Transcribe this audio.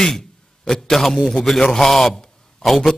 اتهموه بالإرهاب أو.